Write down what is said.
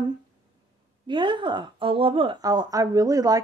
Yeah, I love it. I really like